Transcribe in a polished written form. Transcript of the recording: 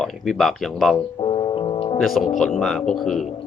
วิบากอย่างเบา และส่งผลมาก็คือ